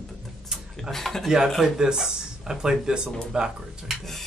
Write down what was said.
But that's okay. I played this a little backwards right there.